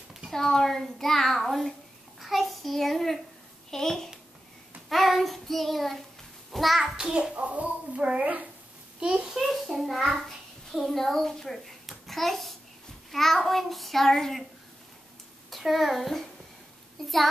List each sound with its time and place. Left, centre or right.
0.3 s a child's voice: centre
7.4 s a woman's voice: right
9.0 s a child's voice: centre
9.4 s a child's voice: centre
15.5 s a child's voice: centre